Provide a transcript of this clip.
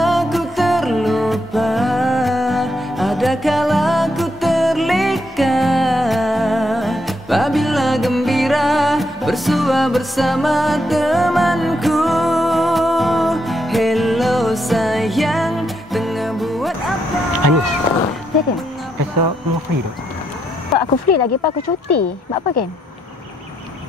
Ku terlupa, ada kala ku terleka. Apabila gembira bersua bersama temanku. Hello sayang, tengah buat apa? Anis. Ya, Kim? Esok mu free tak? Tak, aku free lagi, pa aku cuti. Buat apa, Kim?